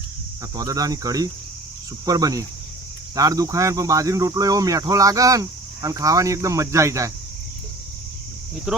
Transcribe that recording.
આ તોદડાની કઢી સુપર બની. દાળ દુખાય ને પણ બાજરીનો રોટલો એવો મેઠો લાગે ને અને ખાવાની એકદમ મજા આવી જાય. મિત્રો.